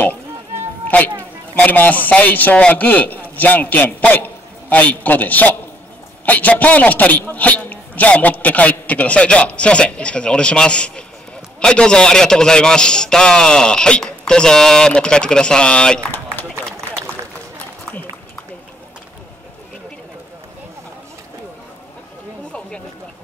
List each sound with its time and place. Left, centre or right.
0.8 s a man's voice: left
17.0 s run: centre